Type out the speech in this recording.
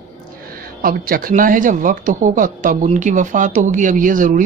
अब चखना है, जब वक्त होगा तब उनकी वफ़ात होगी। अब ये ज़रूरी।